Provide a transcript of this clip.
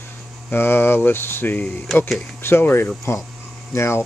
Let's see. Okay, accelerator pump. Now,